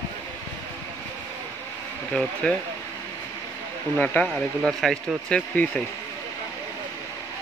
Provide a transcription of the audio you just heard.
এটা হচ্ছে উনাটা, আর এগুলোর সাইজটা হচ্ছে ফ্রি সাইজ।